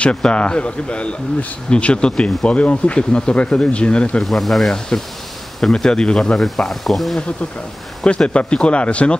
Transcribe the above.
Che bella. Di un certo tempo. Avevano tutte una torretta del genere per guardare, permetteva di guardare il parco. Questa è particolare, se notate.